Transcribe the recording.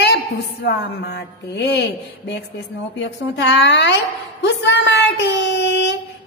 ભૂસવા માટે. બેકસ્પેસનો ઉપયોગ શું થાય? ભૂસવા માટે.